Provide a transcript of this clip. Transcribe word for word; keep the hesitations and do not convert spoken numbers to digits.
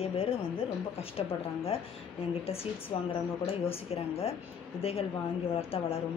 பேர் வந்து ரொம்ப கஷ்டப்படுறாங்க. என்கிட்ட சீட்ஸ் வாங்குறவங்க கூட யோசிக்கிறாங்க, விதைகள் வாங்கி வளர்த்தா வளரும்.